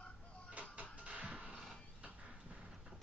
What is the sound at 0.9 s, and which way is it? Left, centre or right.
Music, right.